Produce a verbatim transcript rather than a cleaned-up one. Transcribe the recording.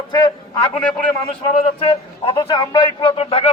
যাচ্ছে, আগুনে পুড়ে মানুষ মারা যাচ্ছে, অথচ আমরা এই পুরাতন ঢাকা।